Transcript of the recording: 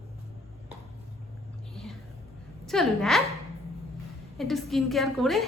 চলুন, হ্যাঁ একটু স্কিন কেয়ার করে।